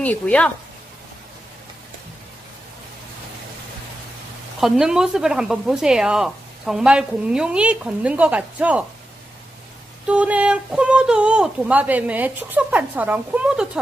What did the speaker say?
이고요. 걷는 모습을 한번 보세요. 정말 공룡이 걷는 것 같죠? 또는 코모도 도마뱀의 축소판처럼 코모도처럼.